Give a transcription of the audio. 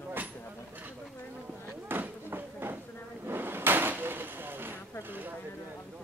Yeah, perfectly fine.